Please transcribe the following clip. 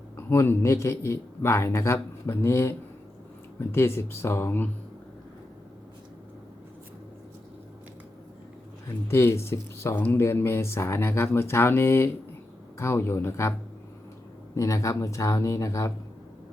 หุ้นนิเคอิบ่ายนะครับ วันนี้ วันที่ 12 วันที่ 12 เดือนเมษายนนะครับ เมื่อเช้านี้ เข้าอยู่นะครับ นี่นะครับเมื่อเช้านี้นะครับ